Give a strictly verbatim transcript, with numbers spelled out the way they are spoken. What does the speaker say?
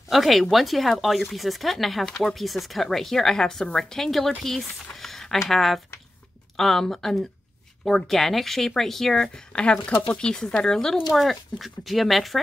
Okay, once you have all your pieces cut, and I have four pieces cut right here, I have some rectangular piece, I have um, an organic shape right here. I have a couple of pieces that are a little more geometric.